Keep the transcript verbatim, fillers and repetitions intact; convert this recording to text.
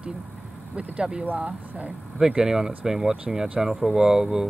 Did with the W R. So I think anyone that's been watching our channel for a while will